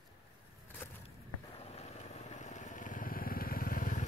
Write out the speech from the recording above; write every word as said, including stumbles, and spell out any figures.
(no speech)